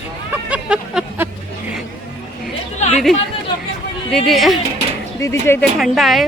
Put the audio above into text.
दीदी, दीदी, दीदीच्या इथे थंड आहे.